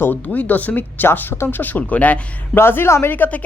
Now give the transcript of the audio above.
2.4% শুল্ক নেয়। Brazil America থেকে।